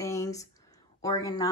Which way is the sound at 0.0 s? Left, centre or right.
Centre.